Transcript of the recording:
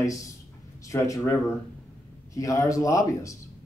Nice stretch of river. He hires a lobbyist.